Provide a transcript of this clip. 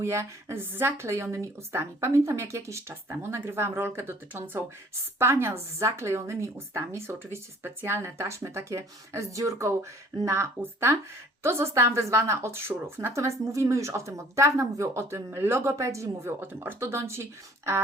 Z zaklejonymi ustami. Pamiętam, jak jakiś czas temu nagrywałam rolkę dotyczącą spania z zaklejonymi ustami. Są oczywiście specjalne taśmy takie z dziurką na usta. To zostałam wezwana od szurów. Natomiast mówimy już o tym od dawna, mówią o tym logopedzi, mówią o tym ortodonci.